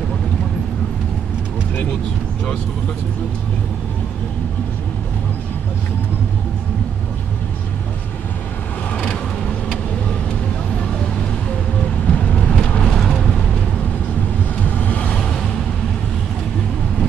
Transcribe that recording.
19:30.